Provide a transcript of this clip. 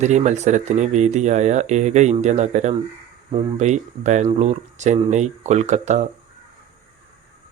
മത്സരത്തിന് വേദിയായ ഏക ഇന്ത്യൻ നഗരം? മുംബൈ, ബാംഗ്ലൂർ, ചെന്നൈ, കൊൽക്കത്ത.